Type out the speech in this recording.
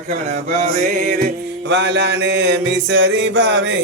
માખણ ભાવે રે, વાલાને મિસરી ભાવે.